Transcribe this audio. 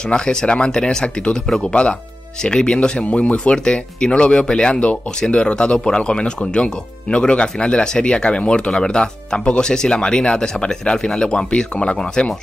Personaje será mantener esa actitud despreocupada, seguir viéndose muy muy fuerte, y no lo veo peleando o siendo derrotado por algo menos que un Yonko. No creo que al final de la serie acabe muerto, la verdad. Tampoco sé si la Marina desaparecerá al final de One Piece como la conocemos.